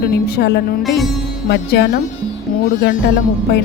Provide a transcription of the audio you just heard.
నిమిషాల నుండి మధ్యాహ్నం 3 గంటల 30.